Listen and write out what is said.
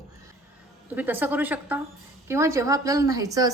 तुम्ही तसं करू शकता किंवा जेव्हा आपल्याला न्हायचं.